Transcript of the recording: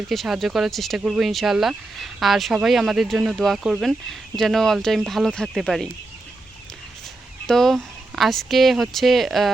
সাহায্য করার চেষ্টা করব ইনশাআল্লাহ। আর সবাই আমাদের জন্য দোয়া করবেন যেন অল টাইম ভালো থাকতে পারি। তো আজকে হচ্ছে।